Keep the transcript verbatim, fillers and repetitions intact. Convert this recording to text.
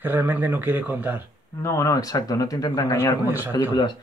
Que realmente no quiere contar. No, no, exacto, no te intenta engañar como otras Exacto. películas.